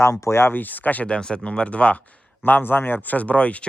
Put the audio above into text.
Tam pojawić z K700 numer 2. Mam zamiar przezbroić.